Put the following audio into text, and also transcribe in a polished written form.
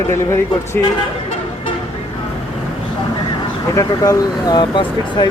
Delivery করছি। এটা total 5 fit size.